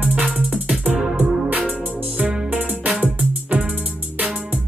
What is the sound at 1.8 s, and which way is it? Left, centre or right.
Music, right.